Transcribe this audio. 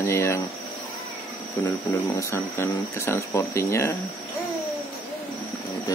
Yang benar-benar mengesankan kesan sportinya.